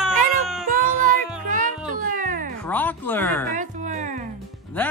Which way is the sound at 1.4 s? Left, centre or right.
Right.